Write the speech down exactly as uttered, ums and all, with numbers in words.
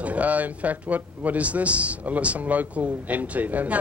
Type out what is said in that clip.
Uh, in fact, what, what is this? Some local M T V.